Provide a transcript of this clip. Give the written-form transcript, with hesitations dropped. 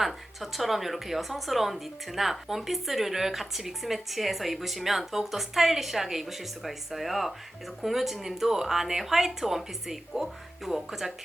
저처럼 이렇게 여성스러운 니트나 원피스류를 같이 mix match해서 입으시면 더욱더 스타일리시하게 입으실 수가 있어요. 그래서 공효진님도 안에 화이트 원피스 입고 이 워크 자켓.